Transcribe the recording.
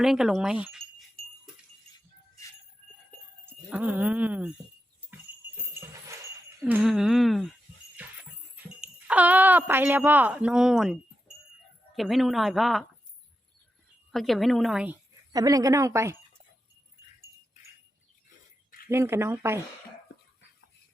เล่นกับหลงไหม อืม อืม เออ ไปแล้วพ่อโน่น เก็บให้หนูหน่อยพ่อ พ่อเก็บให้หนูหน่อยไปเล่นกับน้องไป เล่นกับน้องไป